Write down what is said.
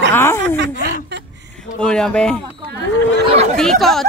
Ah. Uy, hombre. Tico.